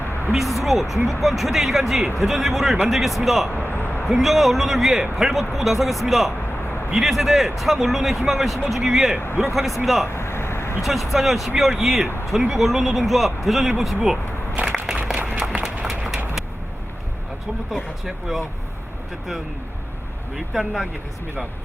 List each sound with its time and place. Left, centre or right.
0.3 s speech: centre
3.5 s a sound: left
4.2 s speech: centre
10.2 s vehicle: left
10.8 s speech: centre
14.5 s crushing: right
15.2 s a sound: right
16.0 s vehicle: centre
17.7 s speech: centre
20.3 s speech: centre